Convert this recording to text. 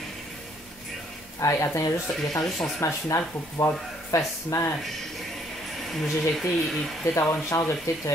Ah, il attend juste son smash final pour pouvoir facilement nous éjecter et peut-être avoir une chance de peut-être.